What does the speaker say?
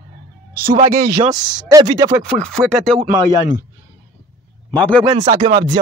Si w pa gen ijans, evite frekante wout Maryani. M ap reprann sa ke m ap di.